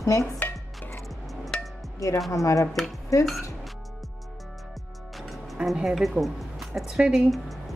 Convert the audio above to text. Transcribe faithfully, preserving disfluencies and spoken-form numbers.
Next, ये रहा हमारा breakfast and here we go, it's ready.